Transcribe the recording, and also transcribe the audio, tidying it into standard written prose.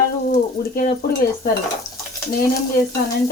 ఉడికేటప్పుడు వేస్తారు. నేనేం చేస్తానంటే.